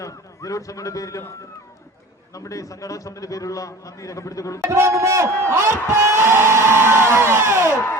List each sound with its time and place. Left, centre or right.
0.0 s a man's voice: left
2.3 s a man's voice: left
4.6 s a man's voice: right